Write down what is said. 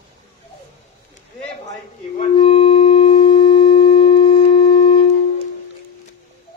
हे भाई केवट।